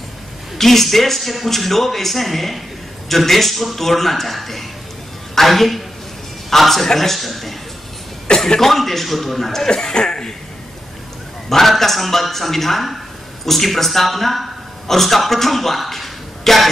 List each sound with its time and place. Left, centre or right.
0.6 s a man's voice: centre
8.5 s a man's voice: centre
9.9 s speech: left
11.4 s a man's voice: centre